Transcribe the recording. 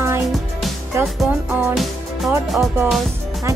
Was born on 3rd August.